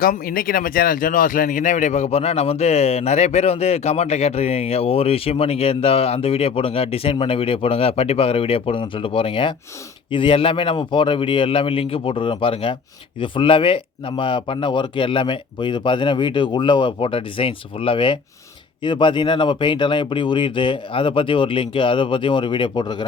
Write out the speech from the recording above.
வணக்கம். இன்றைக்கி நம்ம சேனல் ஜெனுவாஸில் இன்றைக்கி என்ன வீடியோ பார்க்க போகிறோம்னா, நம்ம வந்து நிறைய பேர் வந்து கமெண்ட்டில் கேட்டிருக்கீங்க, ஒவ்வொரு விஷயமும் நீங்கள் அந்த வீடியோ போடுங்க, டிசைன் பண்ண வீடியோ போடுங்க, பட்டி பார்க்குற வீடியோ போடுங்கன்னு சொல்லிட்டு போகிறீங்க. இது எல்லாமே நம்ம போடுற வீடியோ எல்லாமே லிங்க்கு போட்டிருக்கோம் பாருங்கள். இது ஃபுல்லாகவே நம்ம பண்ண ஒர்க்கு எல்லாமே. இப்போ இது பார்த்தீங்கன்னா வீட்டுக்குள்ளே போட்ட டிசைன்ஸ் ஃபுல்லாகவே. இது பார்த்தீங்கன்னா நம்ம பெயிண்டெல்லாம் எப்படி உரியுது அதை பற்றி ஒரு லிங்க்கு, அதை பற்றியும் ஒரு வீடியோ போட்டிருக்கிறேன்.